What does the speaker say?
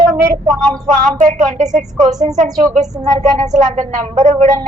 మీరు ఫామ్ పై 26 క్వశ్చన్స్ అని చూపిస్తున్నారు, కానీ అసలు అంత నెంబర్ ఇవ్వడం.